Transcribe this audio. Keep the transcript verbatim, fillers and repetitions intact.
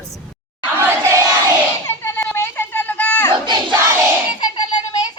సెంటర్లను మే సెంటర్లుగా సెంటర్లను మే.